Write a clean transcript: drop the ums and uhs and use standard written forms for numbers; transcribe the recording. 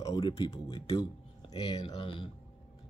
Older people would do. And